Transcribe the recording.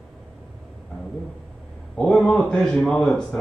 Evo ga. Ovo je malo teže i malo je.